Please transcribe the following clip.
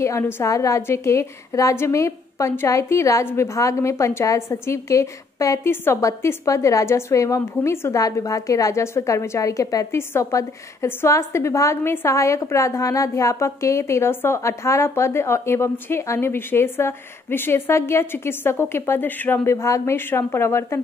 के अनुसार राज्य में पंचायती राज विभाग में पंचायत सचिव के 3532 पद, राजस्व एवं भूमि सुधार विभाग के राजस्व कर्मचारी के 3500 पद, स्वास्थ्य विभाग में सहायक प्रधानाध्यापक के 1318 पद एवं 6 अन्य विशेषज्ञ चिकित्सकों के पद, श्रम विभाग में श्रम प्रवर्तन।